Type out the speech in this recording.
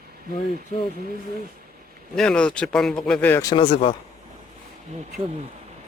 No i co to jest? Nie no, czy pan w ogóle wie, jak się nazywa? No czemu?